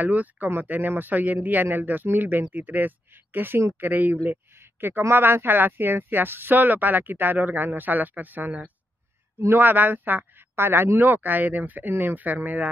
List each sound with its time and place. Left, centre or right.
0.0 s speech: right